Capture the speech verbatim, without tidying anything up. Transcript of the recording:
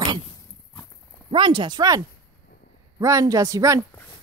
Run. Run, Jess, run. Run, Jessie, run.